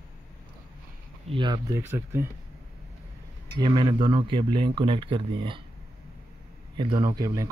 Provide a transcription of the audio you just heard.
ये आप देख सकते हैं, ये मैंने दोनों केबलें कनेक्ट कर दी हैं। ये दोनों केबलें।